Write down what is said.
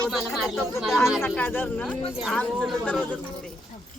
आज सकाळ धरणं आमचं तर दररोजच खाते.